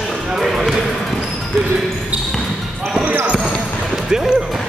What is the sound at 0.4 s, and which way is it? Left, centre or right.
Basketball bounce, centre.